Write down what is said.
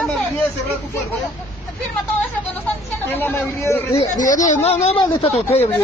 Amabilidad de cerrar tu puerta. Firma todo eso que nos están diciendo. Ten la amabilidad de No, no vale esta tontería.